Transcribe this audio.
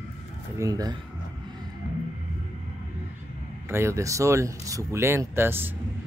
Está linda. Rayos de sol, suculentas.